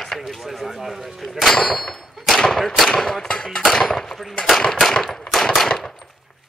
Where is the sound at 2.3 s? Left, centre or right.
Centre.